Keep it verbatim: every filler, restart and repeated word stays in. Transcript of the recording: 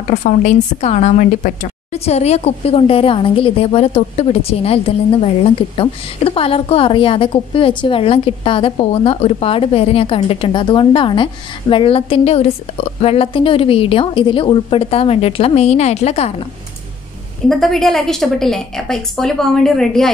Water fountains കാണാൻ വേണ്ടി പറ്റും. ഒരു ചെറിയ കുപ്പി കൊണ്ടുവരികയാണെങ്കിൽ ഇതേപോലെ തൊട്ട് പിടിച്ച് കഴിഞ്ഞാൽ ഇതിൽ നിന്ന് വെള്ളം കിട്ടും. ഇത് പലർക്കും അറിയാതെ കുപ്പി വെച്ച് വെള്ളം കിട്ടാതെ പോകുന്ന ഒരുപാട് പേരെ ഞാൻ കണ്ടിട്ടുണ്ട്. അതുകൊണ്ടാണ് വെള്ളത്തിന്റെ ഒരു വെള്ളത്തിന്റെ ഒരു വീഡിയോ ഇതിൽ ഉൾപ്പെടുത്താൻ വേണ്ടിയിട്ടുള്ള മെയിനായിട്ടുള്ള കാരണം. ഇന്നത്തെ വീഡിയോ എല്ലാവർക്കും ഇഷ്ടപ്പെട്ടില്ലേ? അപ്പോൾ എക്സ്പോയിൽ പോകാൻ വേണ്ടി റെഡി ആയി.